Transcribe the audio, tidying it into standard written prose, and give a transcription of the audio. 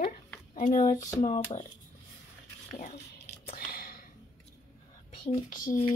I know it's small, but yeah. Pinky.